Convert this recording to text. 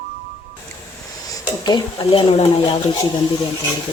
Okay, ಪಲ್ಯ ನೋಡೋಣ ಯಾವ ರೀತಿ ಬಂದಿದೆ ಅಂತ ಹೇಳ್ಬಿಟ್ಟು.